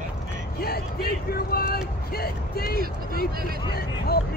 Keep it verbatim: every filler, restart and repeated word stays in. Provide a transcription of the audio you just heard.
Kit deep your way. Kit deep. Deep to kit. Help me.